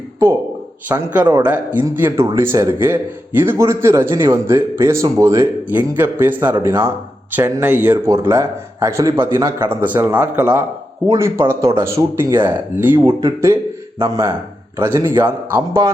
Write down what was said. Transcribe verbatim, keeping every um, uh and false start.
இப்போது சங்கரோட Indian two release ஆயிருக்கு. இது குறித்து ரஜினி வந்து பேசும்போது எங்கே பேசினார் அப்படின்னா சென்னை ஏர்போர்ட்டில். ஆக்சுவலி பார்த்தீங்கன்னா கடந்த சில நாட்களாக கூலி படத்தோட ஷூட்டிங்கை லீவ் விட்டுட்டு நம்ம ரஜினிகாந்த் அம்பா.